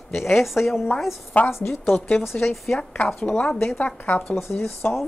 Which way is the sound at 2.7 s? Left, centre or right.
Left.